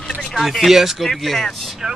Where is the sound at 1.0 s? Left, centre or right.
Centre.